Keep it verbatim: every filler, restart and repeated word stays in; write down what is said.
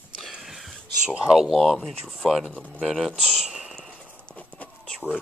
So how long means you're finding the minutes. It's right.